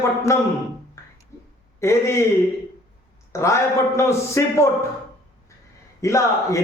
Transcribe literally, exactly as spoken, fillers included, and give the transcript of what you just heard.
పట్నం ఏది రాయపట్నం సీపోర్ట్, ఇలా.